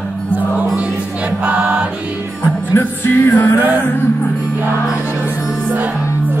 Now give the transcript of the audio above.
Co uvnitř mě pálí, Ať nepřijde den, já se, co